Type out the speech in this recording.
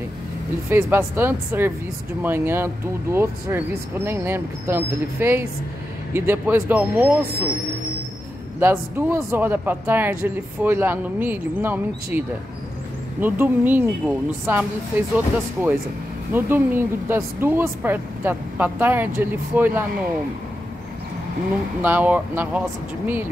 Ele fez bastante serviço de manhã, tudo, outro serviço que eu nem lembro que tanto ele fez. E depois do almoço, das 2 horas para tarde, ele foi lá no milho. Não, mentira. No domingo, no sábado ele fez outras coisas. No domingo, das 2 para tarde, ele foi lá na roça de milho.